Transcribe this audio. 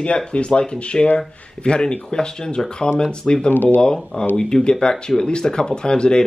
Please like and share. If you had any questions or comments, leave them below. We do get back to you at least a couple times a day.